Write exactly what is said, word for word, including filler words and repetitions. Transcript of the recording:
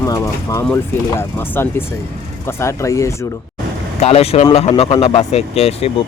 మామ, మామూలు ఫీల్ కాదు, మస్తు అనిపిస్తుంది. ఒకసారి ట్రై చేసి చూడు. కాళేశ్వరంలో హన్మకొండ బస్ ఎక్కేసి.